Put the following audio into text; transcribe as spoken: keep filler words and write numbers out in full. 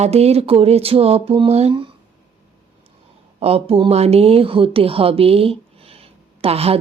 যাদের করেছ অপমান, অপমানে হতে হবে তাহা।